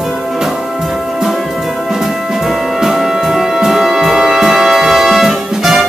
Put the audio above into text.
(no speech)